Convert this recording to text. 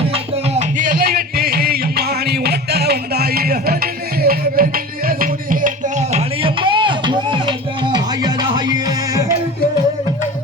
நீ எல்லை விட்டு எம்மா நீ ஓட்ட வந்தாய். காளியம்மா ஆயதாயே.